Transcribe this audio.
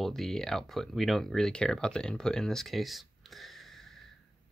The output. We don't really care about the input in this case.